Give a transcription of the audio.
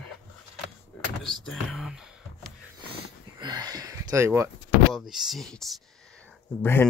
Move this down. Tell you what, I love these seats. Brand